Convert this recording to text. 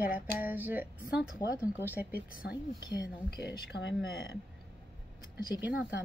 À la page 103, donc au chapitre 5, donc je suis quand même, j'ai bien entendu.